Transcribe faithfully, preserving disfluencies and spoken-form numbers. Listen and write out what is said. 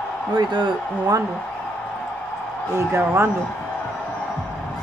Uy, estoy jugando y grabando.